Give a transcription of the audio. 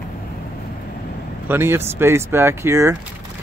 Plenty of space back here.